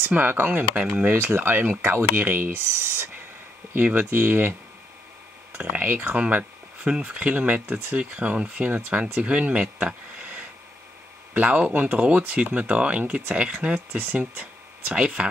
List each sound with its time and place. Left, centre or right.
0.1 s speech: right
1.1 s speech: right
5.6 s speech: right